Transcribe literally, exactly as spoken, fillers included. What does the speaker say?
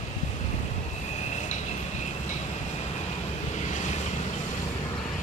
(no speech)